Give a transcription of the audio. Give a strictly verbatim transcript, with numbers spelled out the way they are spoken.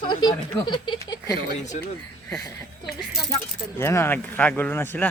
Sabi ko. So, yung sunod. Yan na, nagkakagulo na sila.